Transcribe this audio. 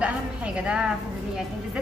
ده اهم حاجة، ده يعني بالذات.